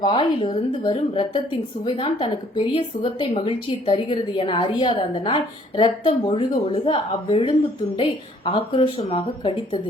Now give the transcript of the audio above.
வாயிலிருந்து வரும் இரத்தத்தின் சுவைதான் தனக்கு பெரிய சுகத்தை மகிழ்ச்சியை தருகிறது என அறியாத அந்த நாய் இரத்தம் ஒழுக ஒழுக அவ்வெலும்பு துண்டை ஆக்ரோஷமாக கடித்தது.